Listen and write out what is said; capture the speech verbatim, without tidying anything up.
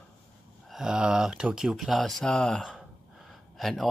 Uh, Tokyu Plaza and.